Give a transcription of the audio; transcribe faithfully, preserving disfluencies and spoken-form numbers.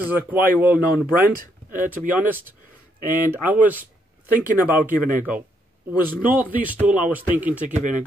Is a quite well-known brand, uh, to be honest, and I was thinking about giving it a go. It was not this tool I was thinking to give it a go.